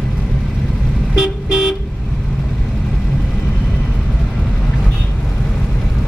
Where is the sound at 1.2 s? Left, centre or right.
Centre.